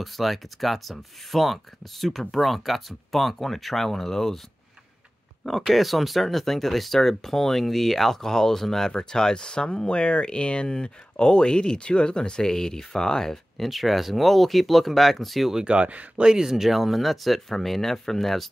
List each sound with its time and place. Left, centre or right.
0.0 s speech: centre
5.4 s speech: centre
13.6 s speech: centre
15.6 s speech: right
16.2 s speech: centre
16.4 s speech: centre